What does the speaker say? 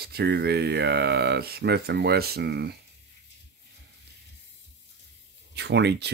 To the Smith & Wesson 22.